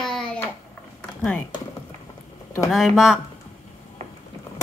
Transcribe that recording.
はい。ドライバー。